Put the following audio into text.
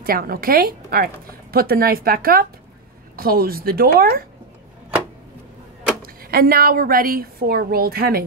Down, okay? All right, put the knife back up, close the door, and now we're ready for rolled hemming.